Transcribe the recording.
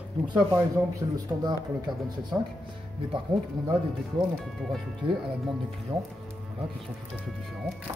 Donc ça, par exemple, c'est le standard pour le Carbon C5. Mais par contre, on a des décors donc on peut rajouter à la demande des clients, voilà, qui sont tout à fait différents.